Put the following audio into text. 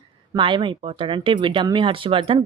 మాయమైపోతాడు. అంటే డమ్మీ హర్షవర్ధన్.